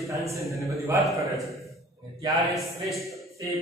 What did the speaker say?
તાનસેન તેને બધી વાત કરે છે અને ત્યારે શ્રેષ્ઠ તે.